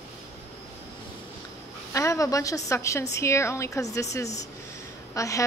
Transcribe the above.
I have a bunch of suctions here only because this is a